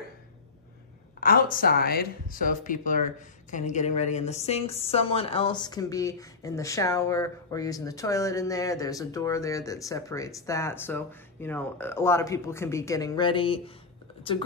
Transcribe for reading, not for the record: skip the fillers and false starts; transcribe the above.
Outside, so if people are kind of getting ready in the sinks, someone else can be in the shower or using the toilet in there. There's a door there that separates that. So, you know, a lot of people can be getting ready. It's a